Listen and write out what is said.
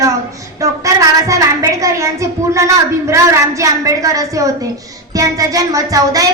Doctor Babasaheb Ambedkar यांचे पूर्ण नाव भीमराव रामजी आंबेडकर असे होते. त्यांचा जन्म 14.